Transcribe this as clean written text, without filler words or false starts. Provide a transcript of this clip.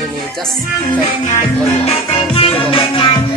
Ni Just Logroño. So, see you, bye.